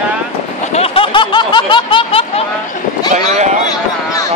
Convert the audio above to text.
係啊。